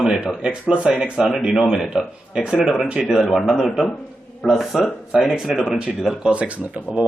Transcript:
Denominator x plus sin x ആണ് denominator. എക്സിനെ differentiate ചെയ്താൽ 1 എന്ന് കിട്ടും, പ്ലസ് സൈൻ എക്സിനെ ഡിഫറൻഷിയേറ്റ് ചെയ്താൽ കോസ് എക്സ് എന്ന് കിട്ടും. അപ്പോൾ.